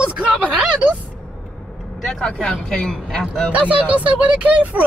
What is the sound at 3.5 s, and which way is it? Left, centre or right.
Speech, right.